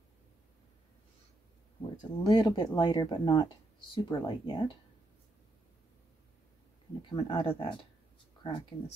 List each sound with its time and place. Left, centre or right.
2.0 s speech: left
7.0 s speech: centre